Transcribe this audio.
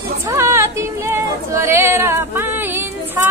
तिमीले चोरेर पाइन्छ।